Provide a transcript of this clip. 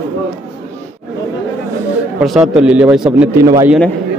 प्रसाद तो ले लिया भाई सबने, तीनों भाइयों ने।